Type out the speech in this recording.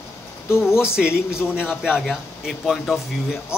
तो वो selling zone यहाँ पे आ गया, एक point of view है।